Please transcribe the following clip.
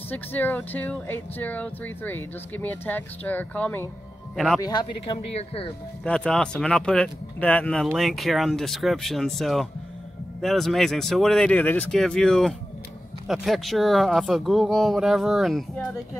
602-8033. Just give me a text or call me. And I'll be happy to come to your curb. That's awesome. And I'll put that in the link here on the description. So that is amazing. So what do they do? They just give you a picture off of Google, whatever, and yeah, they can.